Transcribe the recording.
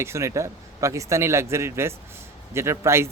এটা Pakistani luxury dress, যেটার price.